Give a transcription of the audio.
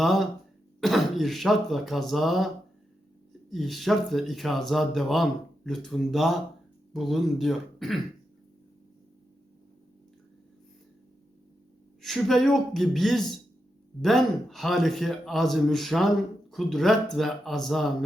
İrşat ve kaza, irşat ve ikaza devam lütfunda bulun diyor. Şüphe yok ki ben Halik-i Azimüşşan kudret ve azamet.